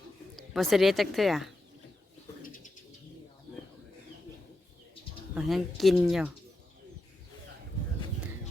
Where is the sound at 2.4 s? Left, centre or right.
Left.